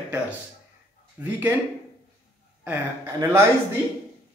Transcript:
Factors. We can analyze the